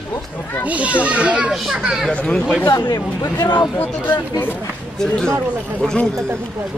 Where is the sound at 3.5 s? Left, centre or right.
Left.